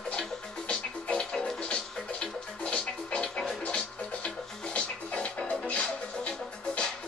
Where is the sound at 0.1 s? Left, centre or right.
Centre.